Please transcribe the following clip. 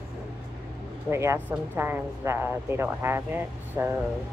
But yeah, sometimes they don't have it, so.